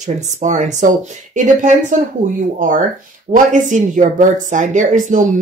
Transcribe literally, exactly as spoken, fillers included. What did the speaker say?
Transpiring. So it depends on who you are, what is in your birth sign. There is no